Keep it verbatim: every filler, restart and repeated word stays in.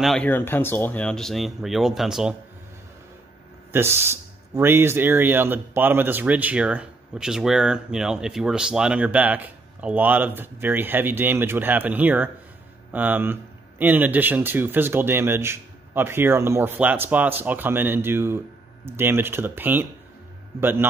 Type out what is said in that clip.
Out here in pencil, you know, just any real old pencil, this raised area on the bottom of this ridge here, which is where, you know, if you were to slide on your back, a lot of very heavy damage would happen here. Um, and in addition to physical damage up here on the more flat spots, I'll come in and do damage to the paint, but not